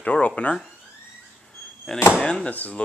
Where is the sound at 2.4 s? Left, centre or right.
Left.